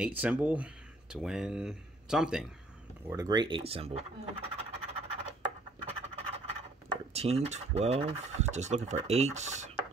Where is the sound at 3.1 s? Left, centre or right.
Centre.